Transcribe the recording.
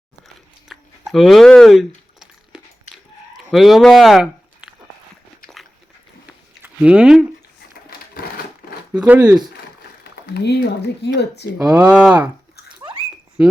ওই ওই বাবা, কি করিস? কি ভাবছে কি হচ্ছে? আ।